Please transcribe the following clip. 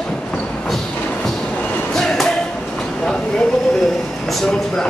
Cuidado com o meu cotovelo, no seu antebraço.